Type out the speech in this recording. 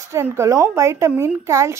ஆக்சிடென்ட்களும் vitamin, calcium.